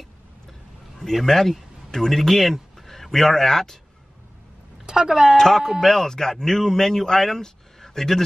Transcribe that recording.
Me and Maddie doing it again. We are at Taco Bell. Taco Bell has got new menu items. They did the